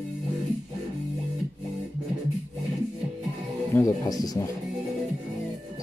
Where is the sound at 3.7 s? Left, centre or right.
Centre.